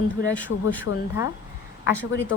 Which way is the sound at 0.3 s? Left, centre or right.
Centre.